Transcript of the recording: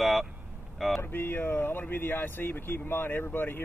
Out. I'm gonna be the IC, but keep in mind everybody here.